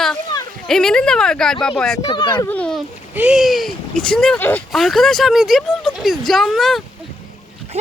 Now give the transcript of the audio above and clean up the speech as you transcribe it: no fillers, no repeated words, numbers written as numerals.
Emir'in de var galiba bu ayakkabıdan. Var bunun. İçinde arkadaşlar midye bulduk biz canlı.